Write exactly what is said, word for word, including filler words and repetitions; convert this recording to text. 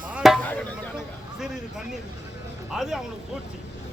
மட்டும் சிறிது தண்ணீர், அது அவனுக்கு சூழ்ச்சி.